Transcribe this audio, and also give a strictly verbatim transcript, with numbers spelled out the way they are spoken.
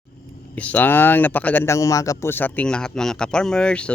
Isang napakagandang umaga po sa ating lahat, mga ka-farmers. So,